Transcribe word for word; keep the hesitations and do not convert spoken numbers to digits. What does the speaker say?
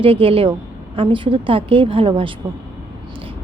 গেলেও আমি শুধু তাকেই ভালোবাসবো।